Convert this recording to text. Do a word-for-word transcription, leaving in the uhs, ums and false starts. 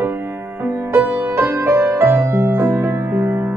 (no speech)